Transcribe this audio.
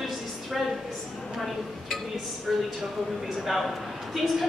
There's these threads running through these early Toho movies about things coming.